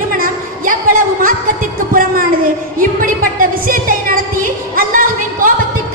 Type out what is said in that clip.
திருமணம் எவ்வளவு மார்க்கத்திற்கு புறமானது. இப்படிப்பட்ட விஷயத்தை நடத்தி அல்லாஹ்வின் கோபத்திற்கு